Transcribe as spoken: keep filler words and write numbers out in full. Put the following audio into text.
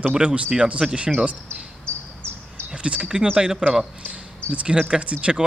To bude hustý, na to se těším dost. Já vždycky kliknu tady doprava. Vždycky hnedka chci čekovat.